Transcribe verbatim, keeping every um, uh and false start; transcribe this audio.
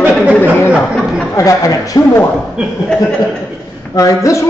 I can do the handoff. I got, I got two more. All right, this one.